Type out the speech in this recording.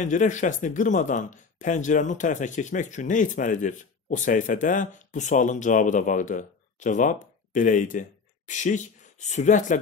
Pəncərə şüşəsini qırmadan pəncərənin o tərəfinə keçmək üçün nə etməlidir? O səhifədə bu sualın cavabı da vardı. Cavab belə idi. Pişik sürətlə.